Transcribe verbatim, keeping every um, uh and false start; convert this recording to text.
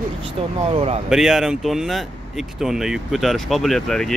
Ikki tonna olaveradi. Bir yarim tonna, ikki tonna yuk ko'tarish qobiliyatlariga.